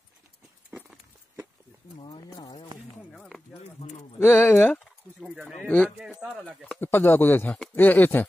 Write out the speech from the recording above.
ए पदा को देखा ए थे।